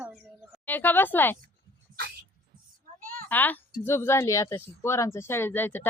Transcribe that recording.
ए, का बसलाय? हा, झोप झाली आताशी. पोरांचं शाळेत जायचं.